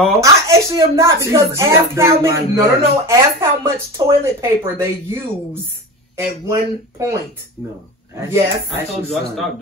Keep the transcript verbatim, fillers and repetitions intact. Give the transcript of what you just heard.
I actually am not, because she, ask how many. No, no, no. Ask how much toilet paper they use at one point. No. Yes. I told you I stopped.